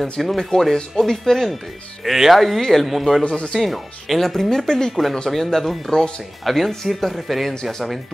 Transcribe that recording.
Siendo mejores o diferentes. He ahí el mundo de los asesinos. En la primera película nos habían dado un roce, habían ciertas referencias, aventuras.